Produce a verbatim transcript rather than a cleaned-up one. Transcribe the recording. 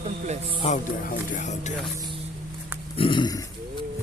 Place. ဟုတ်တယ်ဟုတ်တယ်ဟုတ်တယ်။